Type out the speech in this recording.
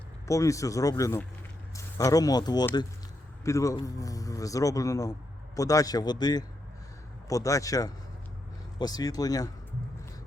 Повністю зроблено громоотводи, зроблено подача води, подача освітлення.